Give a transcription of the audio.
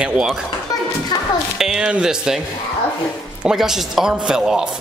Can't walk. And this thing. Oh my gosh, his arm fell off.